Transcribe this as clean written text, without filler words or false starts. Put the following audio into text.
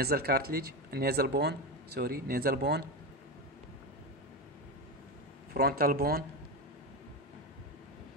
Nasal cartilage، nasal bone، sorry، nasal bone، frontal bone.